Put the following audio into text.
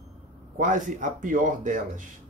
Quase a pior delas.